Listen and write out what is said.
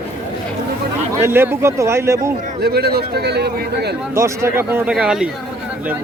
লেবু কত ভাই? লেবু লেবু 10 টাকা, লেবু 15 টাকা। 10 টাকা 15 টাকা হালি লেবু।